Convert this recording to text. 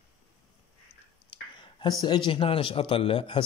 هسه اجي هنا ايش اطلع؟